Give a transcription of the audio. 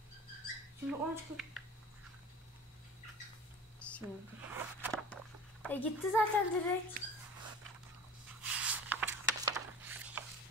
Şimdi 13 Şimdi. Gitti zaten direkt.